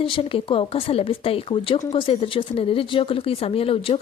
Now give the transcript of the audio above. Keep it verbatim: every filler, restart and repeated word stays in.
ఎక్కువ అవకాశాలు లభిస్తాయి. ఇక ఉద్యోగం కోసం ఎదురు చూస్తున్న నిరుద్యోగులకు ఈ సమయంలో ఉద్యోగ.